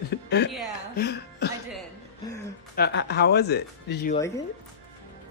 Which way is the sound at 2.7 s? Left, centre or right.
Left.